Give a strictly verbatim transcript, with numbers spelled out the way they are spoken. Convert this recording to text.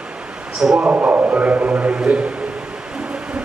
ಸಭಾರಂಭ ಕಾರ್ಯಕ್ರಮ ನಡೆಯಲಿದೆ.